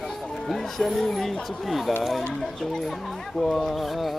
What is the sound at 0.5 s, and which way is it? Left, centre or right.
Speech, centre.